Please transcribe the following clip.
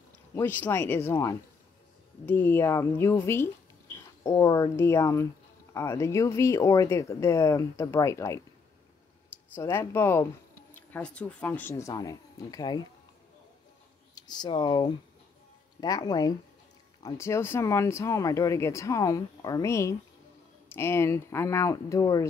Which light is on? The UV or the UV or the bright light. So that bulb has two functions on it, okay? So that way, until someone's home, my daughter gets home, or me, and I'm outdoors.